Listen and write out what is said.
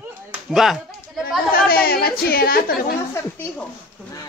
Va. De bachillerato, un acertijo.